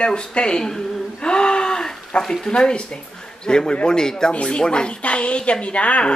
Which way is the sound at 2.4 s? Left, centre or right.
Left.